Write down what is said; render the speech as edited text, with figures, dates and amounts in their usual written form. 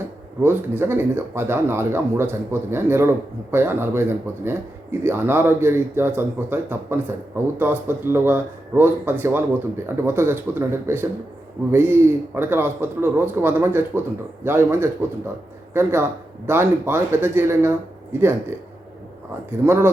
రోజుకి నిజంగా నేను 10, 4, 3 చనిపోతున్నాయా, నెలలో 30, 40 చనిపోతున్నాయా? ఇది అనారోగ్య రీత్యా చనిపోతాయి తప్పనిసరి. ప్రభుత్వ ఆసుపత్రుల్లో రోజు 10 శవాలు పోతుంటాయి, అంటే మొత్తం చచ్చిపోతున్నారు పేషెంట్లు. 1000 పడకల ఆసుపత్రిలో రోజుకు 100 మంది చచ్చిపోతుంటారు, 50 మంది చచ్చిపోతుంటారు. కనుక దాన్ని బాగా పెద్ద చేయలేం కదా. ఇదే అంతే. తిరుమలలో.